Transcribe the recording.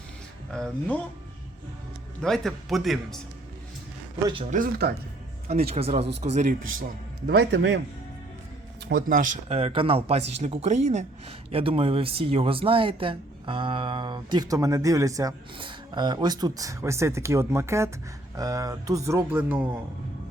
Ну, давайте подивимося. Коротше, в результаті Аничка зразу з козирів пішла. Давайте ми. От наш канал "Пасічник України". Я думаю, ви всі його знаєте. Ті, хто мене дивляться. Ось тут ось цей такий от макет. Тут зроблено.